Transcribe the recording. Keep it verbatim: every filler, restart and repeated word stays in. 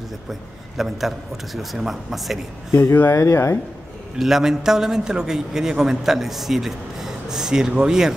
Después lamentar otra situación más, más seria. ¿Y ayuda aérea hay? Lamentablemente lo que quería comentarles, si el, si el gobierno